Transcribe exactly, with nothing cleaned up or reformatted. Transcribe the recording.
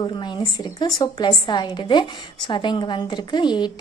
ஒரு மைனஸ் இருக்குது. So plus ஆகிடுது. ஸோ அதை இங்கே வந்திருக்கு எயிட்.